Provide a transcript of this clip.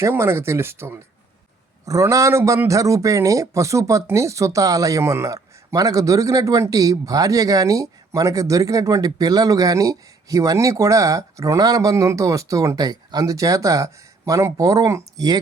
మనకు తెలుస్తుంది. రుణానుబంధ రూపేణి పశుపత్ని సుతాలయం అన్నారు. మనకు దొరికినటువంటి భార్య కానీ, మనకు దొరికినటువంటి పిల్లలు కానీ ఇవన్నీ కూడా రుణానుబంధంతో వస్తూ ఉంటాయి. అందుచేత మనం పూర్వం ఏ